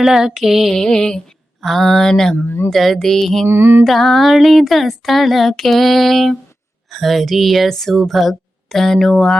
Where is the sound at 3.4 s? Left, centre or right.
Right.